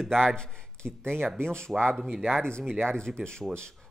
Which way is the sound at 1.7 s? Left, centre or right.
Centre.